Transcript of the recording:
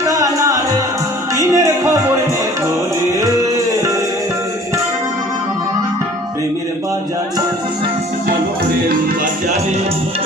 কানারে দিনের খবর নে ধরে। প্রেমের বাজারে চলো, প্রেম বাজারে।